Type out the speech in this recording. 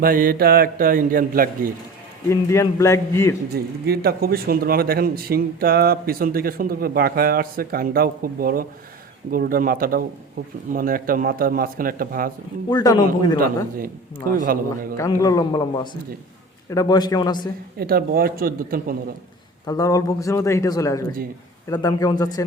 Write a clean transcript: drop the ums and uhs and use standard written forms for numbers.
ভাই, এটা একটা Indian black Gir. Indian black Gir. জি, গিরটা খুবই সুন্দর ভাবে দেখেন, শিংটা পিছন দিকে সুন্দর করে বাঁক হয়ে আসছে, কানটাও খুব বড়, গরুটার মাথাটাও খুব মানে একটা মাথার মাঝখানে একটা ভাঁজ, উল্টানো প্রকৃতির মাথা। জি, খুবই ভালো মানের গরু। কানগুলো লম্বা লম্বা আছে। জি। এটা বয়স কেমন আছে? এটার বয়স 14 থেকে 15। তাহলে তার অল্প কিছুর মধ্যে হিটে চলে আসবে। জি। এটার দাম কেমন চাচ্ছেন?